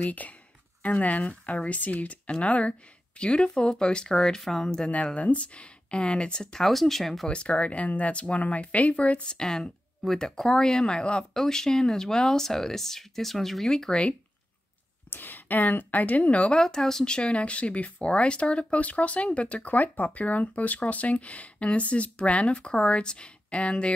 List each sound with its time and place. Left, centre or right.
0.0 s speech: left; by 4.9 s centre
5.0 s speech: left; by 7.2 s centre
7.2 s speech: left
15.0 s speech: left
16.5 s speech: centre